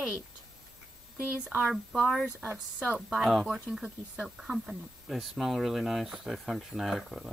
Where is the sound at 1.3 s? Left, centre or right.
Centre.